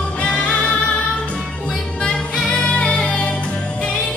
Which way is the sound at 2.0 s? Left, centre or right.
Centre.